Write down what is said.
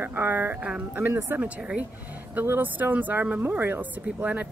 I'm in the cemetery. The little stones are memorials to people, and I